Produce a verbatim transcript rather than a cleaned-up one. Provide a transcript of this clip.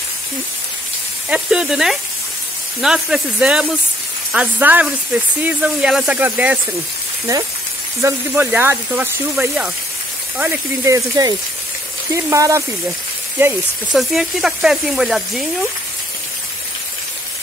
É tudo, né? Nós precisamos, as árvores precisam e elas agradecem, né? Precisamos de molhado, então a chuva aí, ó. Olha que lindeza, gente. Que maravilha. E é isso. O pessoalzinho aqui tá com o pezinho molhadinho.